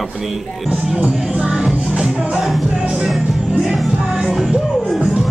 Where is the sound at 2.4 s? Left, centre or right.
Centre.